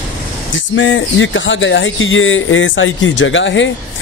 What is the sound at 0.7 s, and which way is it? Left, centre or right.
Speech, left.